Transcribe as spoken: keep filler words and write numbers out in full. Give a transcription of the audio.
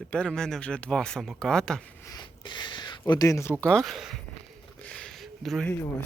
Тепер у мене вже два самоката. Один в руках, другий ось.